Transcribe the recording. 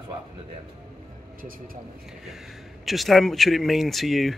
That's what happened at the end. Cheers for your time. Just how much would it mean to you